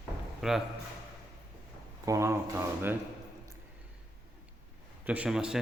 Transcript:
Bura qonaq otağıdır. Döşəməsi.